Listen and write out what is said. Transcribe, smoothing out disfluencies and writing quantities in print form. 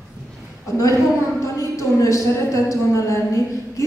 A nagymamám tanítónő szeretett volna lenni.